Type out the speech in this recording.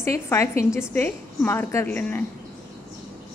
से 5 इंचेस पे मार्क कर लेना है।